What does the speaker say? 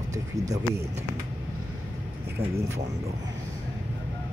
Qui da qui entrano, e quello in fondo.